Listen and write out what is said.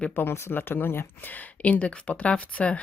Pomóc, dlaczego nie? Indyk w potrawce.